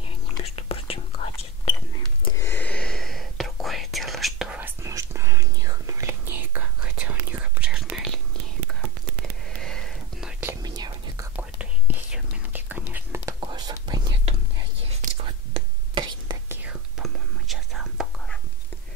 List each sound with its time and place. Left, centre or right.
0.4 s whispering: left
2.2 s whispering: centre
9.6 s sniff: centre
10.4 s whispering: centre
16.6 s whispering: centre